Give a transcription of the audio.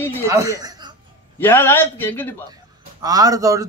7000க்கு எங்கடி பாப்பா? 6 தோடு.